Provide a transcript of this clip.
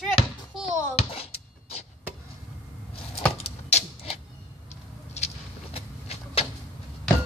Strip pool.